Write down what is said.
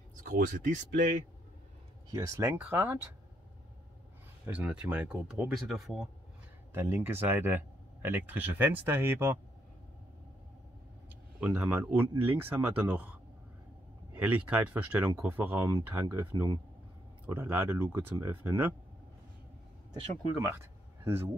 Das große Display. Hier ist Lenkrad. Da ist natürlich meine GoPro ein bisschen davor. Dann linke Seite elektrische Fensterheber. Und haben wir unten links haben wir dann noch Helligkeitsverstellung, Kofferraum, Tanköffnung oder Ladeluke zum Öffnen. Ne? Das ist schon cool gemacht. So.